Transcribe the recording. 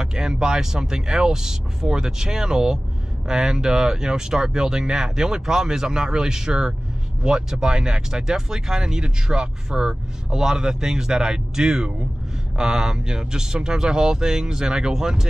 And buy something else for the channel and, you know, start building that. The only problem is I'm not really sure what to buy next. I definitely kind of need a truck for a lot of the things that I do. You know, just sometimes I haul things and I go hunting.